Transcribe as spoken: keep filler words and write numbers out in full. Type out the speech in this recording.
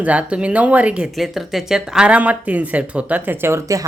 जा तुम्ही नऊवारी घेतले तर त्याच्यात आरामात तीन सेट होतात. त्याच्यावरती.